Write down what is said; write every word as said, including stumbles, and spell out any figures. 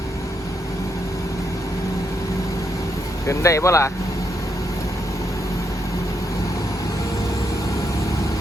ขึ้นได้บ่ล่ะ